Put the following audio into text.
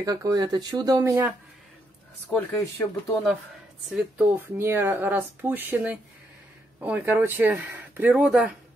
Какое это чудо у меня. Сколько еще бутонов цветов не распущены. Ой, короче, природа.